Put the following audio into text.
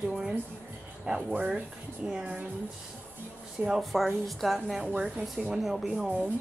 Doing at work and see how far he's gotten at work and see when he'll be home.